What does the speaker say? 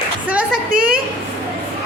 Sivasakthi.